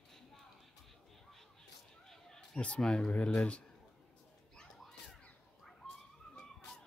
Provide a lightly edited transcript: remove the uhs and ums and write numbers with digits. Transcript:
It's my village.